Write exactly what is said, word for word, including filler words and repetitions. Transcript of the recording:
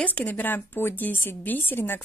Лески набираем по десять бисеринок.